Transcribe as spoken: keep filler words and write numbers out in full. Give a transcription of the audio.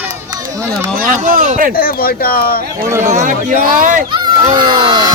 কি হয়?